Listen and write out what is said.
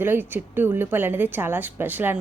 ఇందులో ఈ చిట్టు ఉల్లిపాయలు అనేది చాలా స్పెషల్.